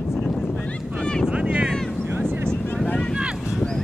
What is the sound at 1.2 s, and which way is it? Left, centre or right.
Boat, right.